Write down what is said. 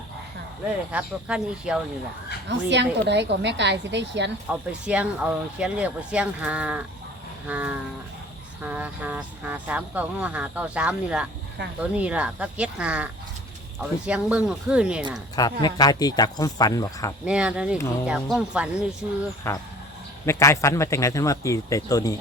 ค่ะ เลยครับรถคันนี้เขียวนี่ล่ะ เอาเสียงตัวใดก่อนแม่กายสิได้เขียน เอาไปเสี่ยงเอาเขียนเรียกไปเสี่ยง5 5 5 5 5 3 9 5 9 3นี่ล่ะ ค่ะ ตัวนี้ล่ะกับ75เอาไปเสี่ยงเบิ้งเมื่อคืนนี่น่ะ ครับแม่กายตีจากความฝันบ่ครับ แม่ตอนนี้ที่จากความฝันนี่ชื่อ ครับแม่กายฝันมาจากไหนถึงมาตีแต่ตัวนี้